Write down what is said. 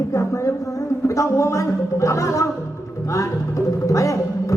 กลับมาแล้วค่ะ ไม่ต้องห่วงมันกลับบ้านเรา ไป ไปเลย